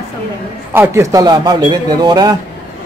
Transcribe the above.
Aquí está la amable vendedora.